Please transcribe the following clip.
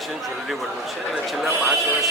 Jewellery વર્લ્ડનું છે અને છેલ્લા 5 વર્ષ.